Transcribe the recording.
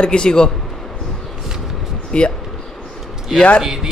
किसी को। यार।